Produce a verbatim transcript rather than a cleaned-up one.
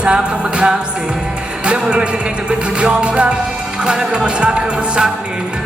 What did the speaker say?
ถามต้องมาถามสิแล้วเมื่อไรเธอเองจะเป็นคนยอมรับ ใครแล้วก็มาทักเข้ามาซักนี่